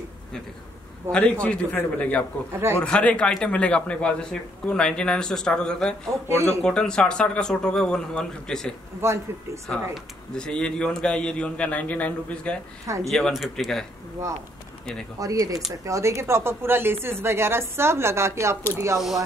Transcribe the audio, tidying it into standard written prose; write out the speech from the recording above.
ये देखो, हर एक चीज डिफरेंट मिलेगी आपको और हर एक आइटम मिलेगा अपने पास। जैसे 299 से स्टार्ट हो जाता है और जो कॉटन 60-60 का सूट हो गया वो 150 से। 150 से, हाँ। जैसे ये रियोन का है, ये रियोन का 99 रुपीज का है, ये 150 का है। वाह, ये देखो। और ये देख सकते हैं। और देखिए प्रॉपर पूरा लेसेस वगैरह सब लगा के आपको दिया हुआ।